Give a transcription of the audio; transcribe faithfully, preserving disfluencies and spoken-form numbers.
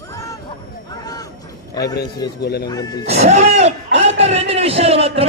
Hi friends, Suresh golden Ongole bulls. సమయం ఆఖరి రెండు నిమిషాలు మాత్రమే.